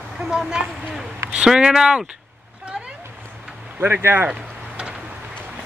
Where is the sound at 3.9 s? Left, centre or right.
Right.